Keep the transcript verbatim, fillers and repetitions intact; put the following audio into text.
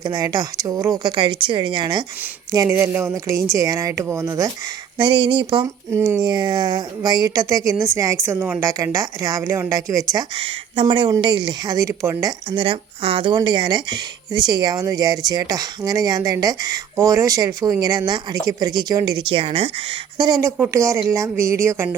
കേട്ടോ. ചോറും ഒക്കെ കഴിച്ചു കഴിഞ്ഞാണ് ഞാനിതെല്ലാം ഒന്ന് ക്ലീൻ ചെയ്യാനായിട്ട് പോകുന്നത്. അന്നേരം ഇനിയിപ്പം വൈകിട്ടത്തേക്ക് ഇന്ന് സ്നാക്സ് ഒന്നും ഉണ്ടാക്കണ്ട. രാവിലെ ഉണ്ടാക്കി വെച്ച നമ്മുടെ ഉണ്ടയില്ലേ, അതിരിപ്പുണ്ട്. അന്നേരം അതുകൊണ്ട് ഞാൻ ഇത് ചെയ്യാമെന്ന് വിചാരിച്ചു കേട്ടോ. അങ്ങനെ ഞാൻ തേണ്ട ഓരോ ഷെൽഫും ഇങ്ങനെ ഒന്ന് അടുക്കി പെറുക്കിക്കൊണ്ടിരിക്കുകയാണ്. അന്നേരം എന്റെ കൂട്ടുകാരെല്ലാം വീഡിയോ കണ്ടു.